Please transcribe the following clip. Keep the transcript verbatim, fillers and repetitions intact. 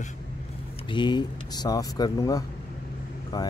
भी साफ़ कर लूँगा। कहाँ?